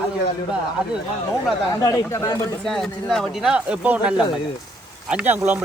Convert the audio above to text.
அது சின்ன வட்டினா எப்பவும் நல்ல அஞ்சாம் குழம்பு.